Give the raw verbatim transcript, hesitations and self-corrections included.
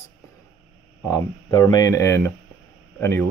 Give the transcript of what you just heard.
um, that remain in any